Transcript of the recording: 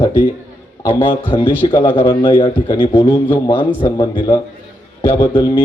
साठी आम्हा खानदेशी कलाकारांना या ठिकाणी बोलवून जो मान सन्मान दिला त्याबद्दल मी.